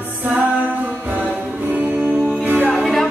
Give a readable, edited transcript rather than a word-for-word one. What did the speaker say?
Satu padu. Vibranya.